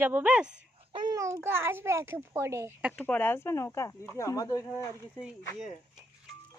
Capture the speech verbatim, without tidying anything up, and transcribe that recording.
যাবো বেশ। নৌকা আসবে একটু পরে। একটু পরে আসবে নৌকা। দিদি, আমাদের ওইখানে আজকে সেই ইয়ে।